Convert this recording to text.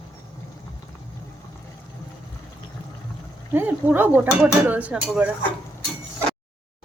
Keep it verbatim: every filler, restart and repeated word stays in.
হ্যাঁ, পুরো গোটা গোটা রয়েছে একেবারে।